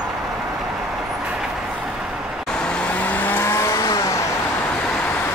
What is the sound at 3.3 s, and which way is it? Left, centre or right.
Vehicle, left.